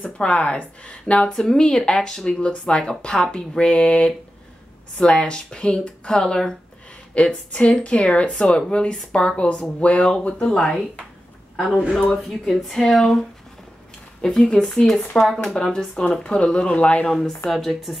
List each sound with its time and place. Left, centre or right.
0.2 s speech: left
1.2 s speech: centre
7.2 s speech: left
10.5 s speech: centre
12.0 s speech: centre
14.2 s speech: centre
16.1 s speech: left
17.1 s speech: centre